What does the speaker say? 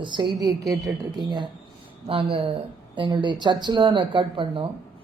செய்தியை கேட்டுட்ருக்கீங்க. நாங்கள் எங்களுடைய சர்ச்சில் தான் ரெக்கார்ட் பண்ணோம்.